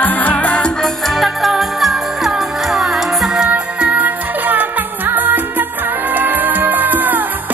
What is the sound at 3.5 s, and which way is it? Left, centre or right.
Music, right.